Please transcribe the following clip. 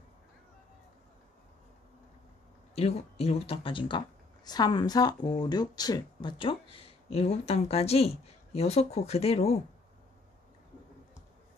일곱 단까지인가? 3, 4, 5, 6, 7 맞죠? 7단까지 6코 그대로.